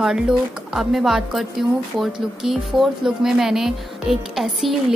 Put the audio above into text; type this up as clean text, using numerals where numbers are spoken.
Third look. अब मैं बात करती हूँ फोर्थ लुक की। फोर्थ लुक में मैंने एक ऐसी